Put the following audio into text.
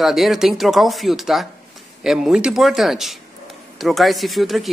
Geladeira tem que trocar o filtro, tá? É muito importante trocar esse filtro aqui.